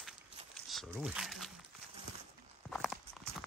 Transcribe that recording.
So do we.